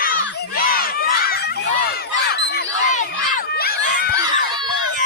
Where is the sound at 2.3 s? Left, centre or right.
Left.